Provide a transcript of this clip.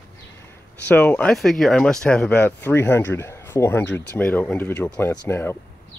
So I figure I must have about 300, 400 tomato individual plants now.